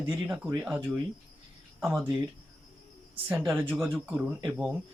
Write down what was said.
দেরি না করে আজই আমাদের সেন্টারে যোগাযোগ করুন এবং।